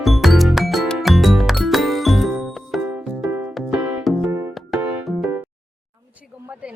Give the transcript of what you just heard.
आमची गंमत आहे.